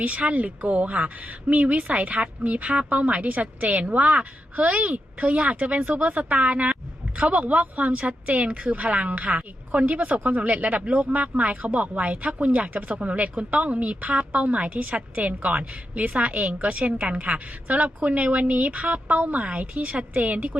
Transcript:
Vision หรือ goal ค่ะ มีวิสัยทัศน์ มีภาพเป้าหมายที่ชัดเจนว่า เฮ้ย เธออยากจะเป็นซูเปอร์สตาร์นะ เขาบอกว่าความชัดเจนคือพลังค่ะ คนที่ประสบความสำเร็จระดับโลกมากมายเขาบอกไว้ ถ้าคุณอยากจะประสบความสำเร็จคุณต้องมีภาพเป้าหมายที่ชัดเจนก่อน ลิซ่าเองก็เช่นกันค่ะสำหรับคุณในวันนี้ภาพเป้าหมายที่ชัดเจนที่คุณ